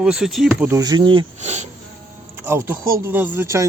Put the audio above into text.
Висоті, по довжині. Автохолд у нас, звичайно.